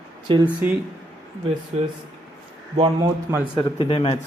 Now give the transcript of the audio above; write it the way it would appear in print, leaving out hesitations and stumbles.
Chelsea versus Bournemouth മത്സരത്തിന്റെ match.